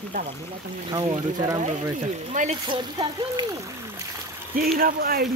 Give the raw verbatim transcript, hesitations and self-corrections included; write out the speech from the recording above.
ठाउँहरू चाहिँ राम्रो रहेछ। मैले छोडिसकेँ नि। त्यही र पो आइडी।